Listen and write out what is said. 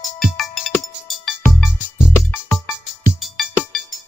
(no speech)